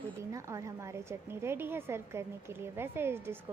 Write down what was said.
पुदीना और हमारी चटनी रेडी है सर्व करने के लिए। वैसे इस डिश को।